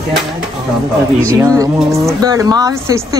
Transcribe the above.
Gel bir yağmur. Böyle mavi sesli.